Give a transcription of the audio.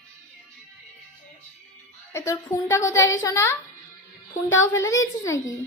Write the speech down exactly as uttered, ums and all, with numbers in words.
এ তোর ফোনটা কোথায় রে সোনা? ফোনটাও ফেলে দিয়েছিস নাকি?